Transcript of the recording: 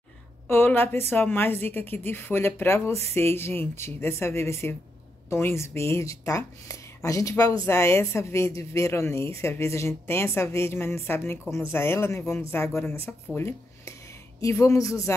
Olá, pessoal, mais dica aqui de folha pra vocês, gente. Dessa vez vai ser tons verde, tá? A gente vai usar essa verde veronese. Às vezes a gente tem essa verde, mas não sabe nem como usar ela, né? Vamos usar agora nessa folha. E vamos usar